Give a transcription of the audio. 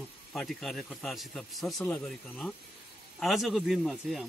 Party कार्यकर्ताहरूसित सरसल्लाह गरिकन आजको दिनमा चाहिँ।